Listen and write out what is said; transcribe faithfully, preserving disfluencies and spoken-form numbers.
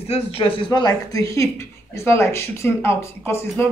This dress is not like the hip, it's not like shooting out because it's not.